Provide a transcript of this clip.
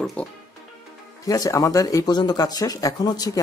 করব। ঠিক আছে, আমাদের এই পর্যন্ত কাজ শেষ। এখন হচ্ছে কি